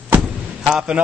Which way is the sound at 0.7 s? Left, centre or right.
Centre.